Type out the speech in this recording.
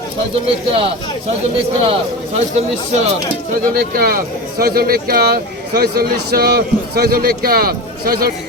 46 টাকা, 46 টাকা, 4600, 46 টাকা, 46 টাকা, 4600, 46 টাকা, 46।